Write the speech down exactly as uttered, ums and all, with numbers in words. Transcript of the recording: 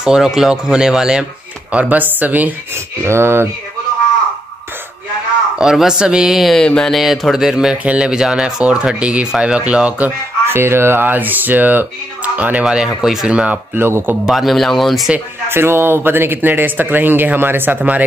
Four ओ clock होने वाले हैं और बस अभी आ, और बस अभी मैंने थोड़ी देर में खेलने भी जाना है, फोर थर्टी की फाइव ओ क्लॉक। फिर आज आने वाले हैं कोई, फिर मैं आप लोगों को बाद में मिलाऊंगा उनसे। फिर वो पता नहीं कितने डेज तक रहेंगे हमारे साथ हमारे।